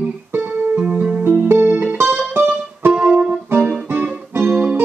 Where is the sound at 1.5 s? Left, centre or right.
Right.